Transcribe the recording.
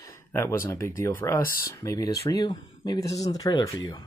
That wasn't a big deal for us. Maybe it is for you. Maybe this isn't the trailer for you.